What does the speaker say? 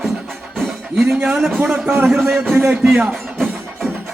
ഇരിങ്ങാലക്കുടക്കാർ ഹൃദയത്തിലേറ്റിയ.